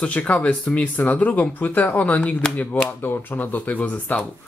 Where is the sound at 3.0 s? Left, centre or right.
Left.